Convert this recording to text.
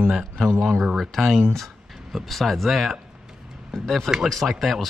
That no longer retains. But besides that, it definitely looks like that was